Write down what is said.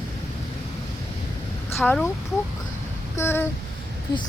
가로폭을.